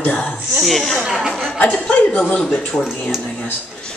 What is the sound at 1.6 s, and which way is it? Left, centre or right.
A man's voice, left.